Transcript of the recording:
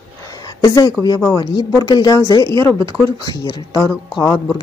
ازيكم يا مواليد برج الجوزاء؟ يا رب تكونوا بخير. توقعات برج.